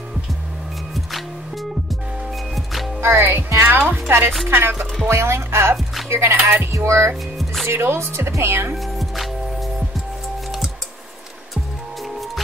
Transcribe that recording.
Alright, now that it's kind of boiling up, you're going to add your zoodles to the pan.